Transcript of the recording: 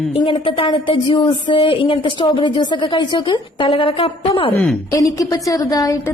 ഇങ്ങനത്തെ തണുത്ത ജ്യൂസ്, ഇങ്ങനത്തെ സ്ട്രോബെറി ജ്യൂസ് ഒക്കെ കഴിച്ചോക്ക്, തലകറക്കം അപ്പം മാറും. എനിക്കിപ്പോ ചെറുതായിട്ട്.